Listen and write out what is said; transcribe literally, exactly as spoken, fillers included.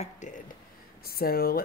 So